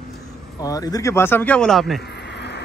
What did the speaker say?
और इधर की भाषा में क्या बोला आपने?